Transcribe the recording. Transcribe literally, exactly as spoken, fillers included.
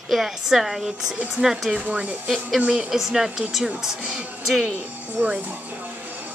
Yeah, sorry, it's it's not day one. It, it, I mean, it's not day two, it's day one.